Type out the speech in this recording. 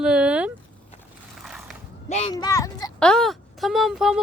Ben de Aa, tamam Pamuk.